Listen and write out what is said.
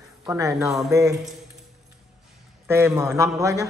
Con này NB TM5 các bác nhé.